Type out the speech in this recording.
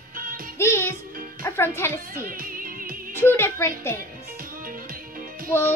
These are from Tennessee. Two different things. Well,